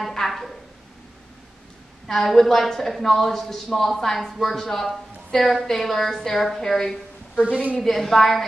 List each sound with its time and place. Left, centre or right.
0.0 s speech: centre
2.0 s a woman's voice: centre
7.3 s a woman's voice: right
7.7 s a woman's voice: centre